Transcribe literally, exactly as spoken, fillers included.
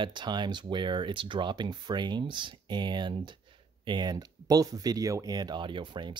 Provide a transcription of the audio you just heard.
At times where it's dropping frames and, and both video and audio frames.